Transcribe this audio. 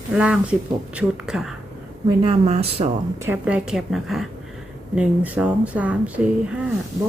ล่าง 16 ชุดค่ะ ไม่น่ามา2แคปได้แคปนะคะ 1 2 3 4 5บ